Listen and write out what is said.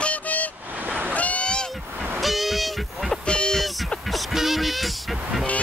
Skrillex.